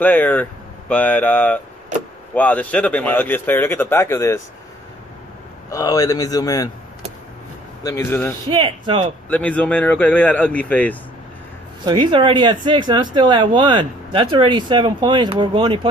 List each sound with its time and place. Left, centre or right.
0.0 s a man's voice: centre
5.7 s a man's voice: centre
7.8 s a man's voice: centre
8.5 s speech: centre
9.3 s a man's voice: centre
11.8 s speech: centre